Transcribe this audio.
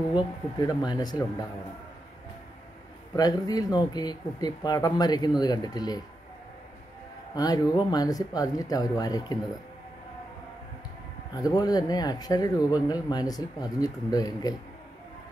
രൂപം കുട്ടിയുടെ മനസ്സിലുണ്ടാവണം. പ്രകൃതിയിൽ നോക്കി കുട്ടി പടം വരയ്ക്കുന്നത് കണ്ടിട്ടില്ലേ? ആ രൂപം മനസ്സിൽ പതിഞ്ഞിട്ടാണ് അവർ വരയ്ക്കുന്നത്. അതുപോലെ തന്നെ അക്ഷരരൂപങ്ങൾ മനസ്സിൽ പതിഞ്ഞിട്ടുണ്ട് എങ്കിൽ.